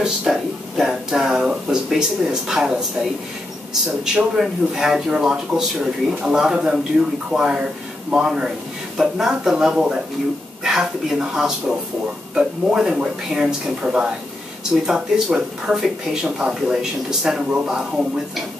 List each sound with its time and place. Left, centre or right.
0.0 s speech: centre
4.0 s speech: centre